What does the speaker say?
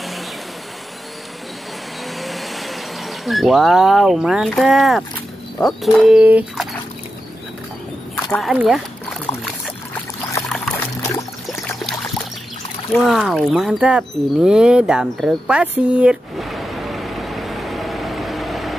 Wow, mantap. Oke. Apaan ya? Wow, mantap. Ini dump truck pasir.